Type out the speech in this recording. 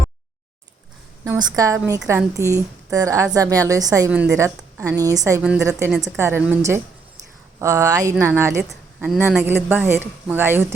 नमस्कार, मी क्रांती. तर आज आम्ही आलो आहे साई मंदिरात आणि साई मंदिरात येण्याचं कारण म्हणजे आई नाना आलेत आणि नाना गेलेत बाहेर, मग आई होती.